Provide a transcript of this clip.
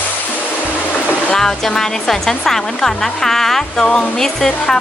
เราจะมาในส่วนชั้น 3 กันก่อนนะคะ ตรงมิซึทา